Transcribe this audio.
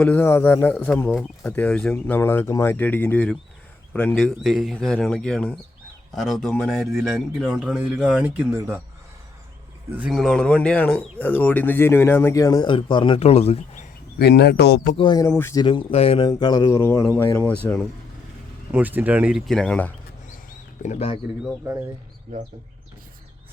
ഒരു സാധാരണ സംഭവം, അത്യാവശ്യം നമ്മളതൊക്കെ മാറ്റി അടിക്കേണ്ടി വരും. ഫ്രണ്ട് കാര്യങ്ങളൊക്കെയാണ്. 69,000 കിലോമീറ്ററാണ് ഇതിൽ കാണിക്കുന്നത് കേട്ടോ. സിംഗിൾ ഓണർ വണ്ടിയാണ്. അത് ഓടിയത് ജെനുവിനാന്നൊക്കെയാണ് അവർ പറഞ്ഞിട്ടുള്ളത്. പിന്നെ ടോപ്പൊക്കെ ഭയങ്കര മുഷിച്ചിലും ഭയങ്കര കളറ് കുറവാണ്, ഭയങ്കര മോശമാണ്, മുഷിച്ചിട്ടാണ് ഇരിക്കുന്നത് കണ്ടാ. പിന്നെ ബാക്കിലേക്ക് നോക്കുകയാണെങ്കിൽ ഇതാണ്.